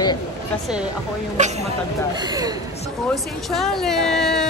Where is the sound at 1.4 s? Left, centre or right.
Right.